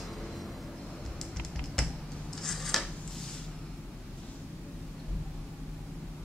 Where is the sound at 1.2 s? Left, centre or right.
Centre.